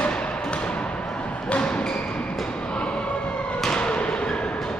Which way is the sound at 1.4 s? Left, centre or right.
Left.